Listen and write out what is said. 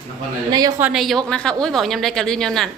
นครนายก นายกนะคะอุ้ยบอกยำได้กระลืมยำนั่น